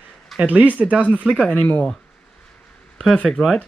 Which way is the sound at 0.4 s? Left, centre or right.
Right.